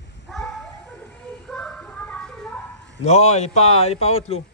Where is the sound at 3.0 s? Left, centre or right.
Left.